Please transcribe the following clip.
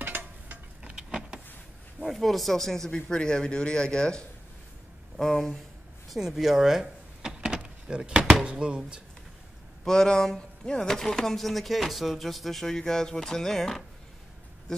Large bolt itself seems to be pretty heavy duty, I guess. Seems to be all right. Gotta keep those lubed. But yeah, that's what comes in the case. So just to show you guys what's in there.